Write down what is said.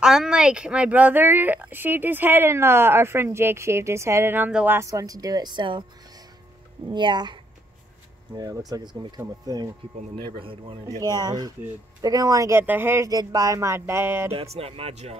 I'm like, my brother shaved his head and our friend Jake shaved his head, and I'm the last one to do it, so yeah. Yeah, it looks like it's going to become a thing. People in the neighborhood wanting to get their hair did. They're going to want to get their hairs did by my dad. That's not my job.